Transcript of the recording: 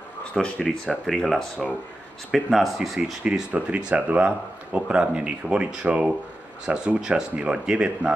143 hlasov. Z 15 432 oprávnených voličov sa zúčastnilo 19.